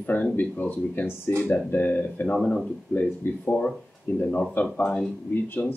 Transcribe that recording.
Different because we can see that the phenomenon took place before in the North Alpine regions.